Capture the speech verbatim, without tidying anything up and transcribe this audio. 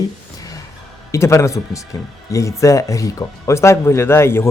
І тепер наступний скін. Яйце Ріко. Ось так виглядає його.